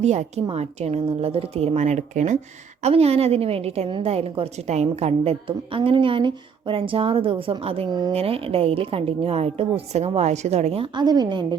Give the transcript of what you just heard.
ഹോബിയാക്കി മാറ്റുകയാണ് എന്നുള്ളതൊരു തീരുമാനം എടുക്കുകയാണ്. അപ്പോൾ ഞാനതിന് വേണ്ടിയിട്ട് എന്തായാലും കുറച്ച് ടൈം കണ്ടെത്തും. അങ്ങനെ ഞാൻ ഒരു 5-6 ദിവസം അതിങ്ങനെ ഡെയിലി കണ്ടിന്യൂ ആയിട്ട് പുസ്തകം വായിച്ച് തുടങ്ങി. അത് പിന്നെ എന്റെ